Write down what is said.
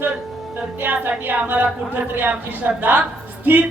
तर त्यासाठी आम्हाला कुठंतरी आमची श्रद्धा स्थित.